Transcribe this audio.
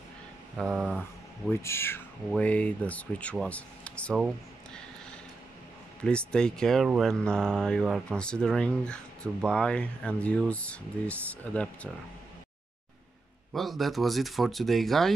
which way the switch was. So please take care when you are considering to buy and use this adapter. Well, that was it for today, guys.